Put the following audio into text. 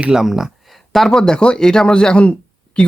লিখলাম না। তারপর দেখো এটা আমরা যে এখন কি